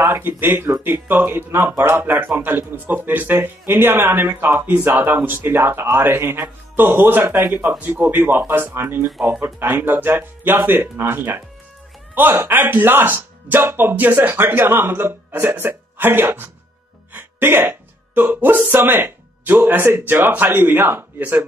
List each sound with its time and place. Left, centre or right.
0.4 s speech: right